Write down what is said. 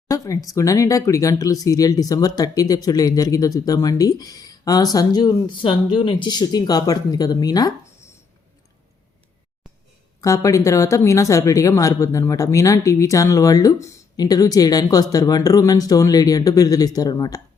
Hello friends, గుండె నిండా గుడి గంటలు సీరియల్ December 13th ఎపిసోడ్లో ఏం జరిగిందో చూద్దామండి. సంజు నుంచి శృతిని కాపాడుతుంది కదా మీనా. కాపాడిన తర్వాత మీనా సెలబ్రిటీగా మారిపోతుంది అనమాట. మీనా టీవీ ఛానల్ వాళ్ళు ఇంటర్వ్యూ చేయడానికి వస్తారు. Wonder women, stone lady అంటూ బిరుదులు ఇస్తారనమాట.